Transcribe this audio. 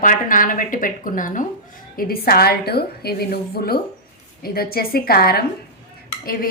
పాటు నానబెట్టి పెట్టుకున్నాను. ఇది సాల్ట్, ఇవి నువ్వులు, ఇది వచ్చేసి కారం, ఇవి.